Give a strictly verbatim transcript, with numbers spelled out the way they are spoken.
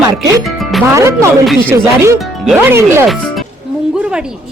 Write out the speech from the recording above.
Market, Bharat novelty शेजारी, गडहिंग्लज. मुंगुरवाडी.